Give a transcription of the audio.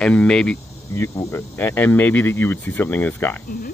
And maybe that you would see something in the sky.